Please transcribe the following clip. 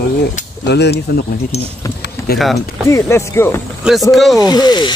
Roller นี่สนุกนะพี่ที่นี่ ครับ ที่ let's go. Let's go.